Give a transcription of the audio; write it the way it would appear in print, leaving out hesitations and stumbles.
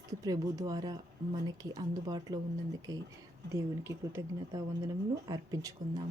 ప్రభు ద్వారా మనకి అందుబాటులో ఉన్నందుకై దేవునికి కృతజ్ఞత వందనములు అర్పించుకుందాం.